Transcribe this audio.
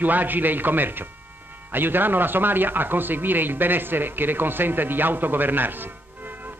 Più agile il commercio. Aiuteranno la Somalia a conseguire il benessere che le consenta di autogovernarsi.